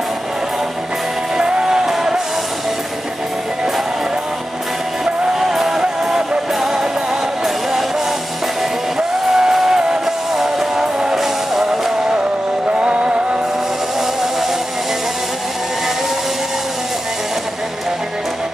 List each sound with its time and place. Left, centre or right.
1.3 s music: centre
5.3 s music: centre
9.3 s music: centre
12.7 s music: right